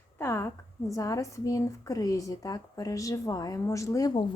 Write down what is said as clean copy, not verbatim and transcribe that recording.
Так, зараз він в кризі, так, переживає. Можливо,